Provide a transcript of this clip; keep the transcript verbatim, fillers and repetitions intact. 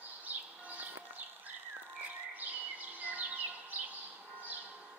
(no speech)